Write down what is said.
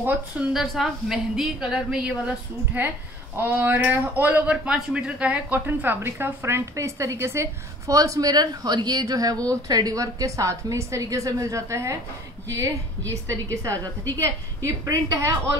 बहुत सुंदर सा मेहंदी कलर में ये वाला सूट है और all over 5 metre का है, कॉटन फैब्रिक का। फ्रंट पे इस तरीके से फॉल्स मिरर और ये जो है वो थ्रेड वर्क के साथ में इस तरीके से मिल जाता है। ये इस तरीके से आ जाता है, ठीक है। ये प्रिंट है ऑल।